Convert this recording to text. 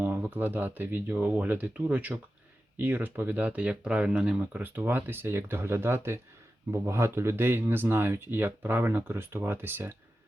Викладати відеоогляди турочок і розповідати, як правильно ними користуватися, як доглядати, бо багато людей не знають, як правильно користуватися.